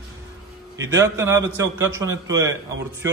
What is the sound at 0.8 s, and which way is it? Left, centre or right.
A man's voice, centre.